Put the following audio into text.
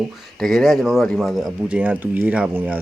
တကယ်တမ်းကျွန်တော်တို့ကဒီမှာဆိုအပူချိန်ကသူရေးထားပုံရ။